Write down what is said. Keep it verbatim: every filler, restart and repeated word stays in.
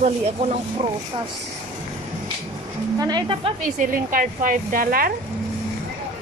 Bali ako ng prutas. Can I top up EZ-Link card five dollar?